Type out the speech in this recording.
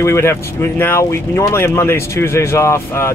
We would have now, we normally have Mondays, Tuesdays off.